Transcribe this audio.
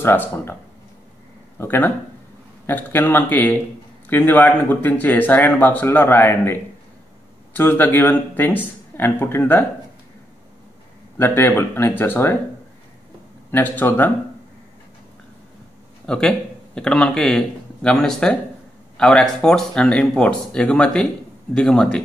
రాసుకుంటాం. ఓకేనా? నెక్స్ట్ కింద మనకి క్రింది వాటిని గుర్తించి సరైన బాక్సుల్లో రాయండి. Choose the given things and put in the table అని ఇచ్చారు. సో నెక్స్ట్ చూద్దాం. ఓకే, ఇక్కడ మనకి గమనిస్తే hour exports and imports, ఎగుమతి దిగుమతి.